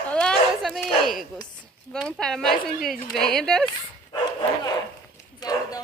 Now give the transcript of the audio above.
Olá, meus amigos! Vamos para mais um dia de vendas. Vamos lá. Os algodão.